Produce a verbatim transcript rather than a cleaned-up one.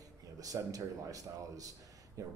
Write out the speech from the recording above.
You know, the sedentary lifestyle is, you know,